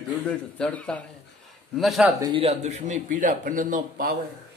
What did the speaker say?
डोडट चढ़ता है। नशा दहीरा दुश्मी पीड़ा फंड नो पावे।